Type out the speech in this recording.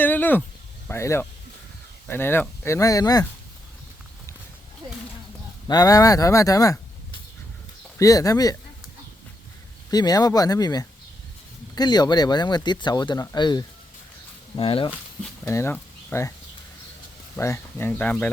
เร็วๆ ไปแล้ว ไปไหนแล้ว เอิ้นมา เอิ้นมา มา มา มา ถอยมา ถอยมา พี่ ทางพี่ พี่แหมมาป้อนทางพี่แหม คือเลี้ยวไปได้บ่ ทางมันก็ติดเสาตัวเนาะ เออ มาแล้ว ไปไหนแล้ว ไป ไป ย่างตามไป